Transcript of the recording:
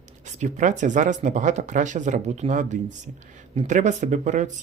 Співпраця зараз набагато краща за роботу наодинці. Не треба себе переоцінювати.